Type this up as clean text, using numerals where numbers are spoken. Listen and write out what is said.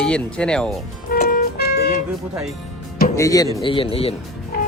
เย็น Channel เอเย่นคือผู้ไทย เอเย็นเอเย็นเอเย็น